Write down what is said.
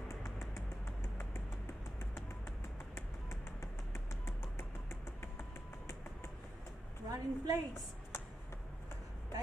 Run in place.